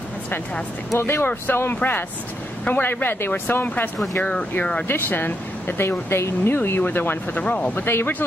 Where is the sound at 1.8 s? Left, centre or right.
Left.